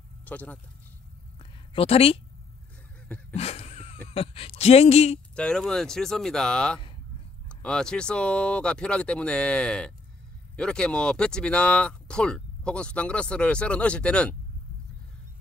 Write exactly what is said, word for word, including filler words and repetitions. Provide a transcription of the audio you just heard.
조져놨다. 로타리? 비행기? 자, 여러분, 질소입니다. 어, 질소가 필요하기 때문에 이렇게 뭐 볏짚이나 풀 혹은 수단그라스를 썰어 넣으실 때는.